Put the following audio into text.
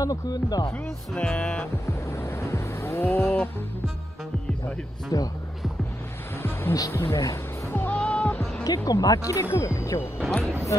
の食うんだ。食うんすね。おお、いいサイズ。 2匹目。結構巻きで食う今日。マジですか。